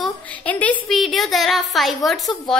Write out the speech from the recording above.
In this video there are 5 words. So